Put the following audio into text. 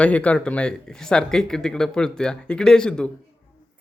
हे कार्टून आहे, सारखं इकडे तिकडे पळतोय. इकडे ये सिद्धू.